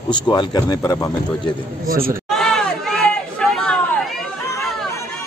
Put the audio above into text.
उसको हल करने पर अब हमें तवज्जो देनी है।